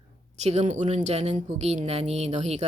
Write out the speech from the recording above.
지금 우는 자는 복이 있나니 너희가